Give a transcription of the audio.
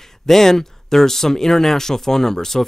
Then there's some international phone numbers. So if